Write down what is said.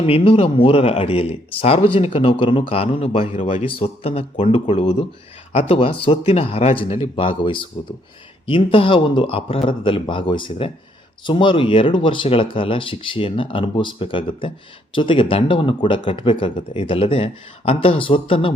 203ರ ಅಡಿಯಲ್ಲಿ ಸಾರ್ವಜನಿಕ ನೌಕರನು ಕಾನೂನು ಬಾಹಿರವಾಗಿ ಸ್ವತ್ತನ್ನು ಕೊಂಡುಕೊಳ್ಳುವುದು ಅಥವಾ ಸ್ವತ್ತಿನ ಹರಾಜಿನಲ್ಲಿ ಭಾಗವಹಿಸುವುದು, ಇಂತಹ ಒಂದು ಅಪರಾಧದಲ್ಲಿ ಭಾಗವಹಿಸಿದರೆ ಸುಮಾರು 2 ವರ್ಷಗಳ ಕಾಲ ಶಿಕ್ಷೆಯನ್ನು ಅನುಭವಿಸಬೇಕಾಗುತ್ತೆ. ಜೊತೆಗೆ ದಂಡವನ್ನು ಕೂಡ ಕಟ್ಟಬೇಕಾಗುತ್ತೆ. ಇದಲ್ಲದೆ ಅಂತಹ ಸ್ವತ್ತನ್ನು